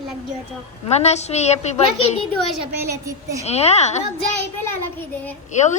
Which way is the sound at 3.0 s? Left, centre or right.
Centre.